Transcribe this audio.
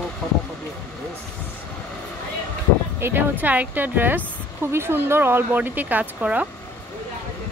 এটা হচ্ছে আরেকটা ড্রেস, খুবই সুন্দর, অল বডিতে কাজ করা।